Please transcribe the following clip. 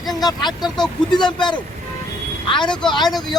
ట్రాక్టర్తో గుద్ది చంపారు. ఆయనకు.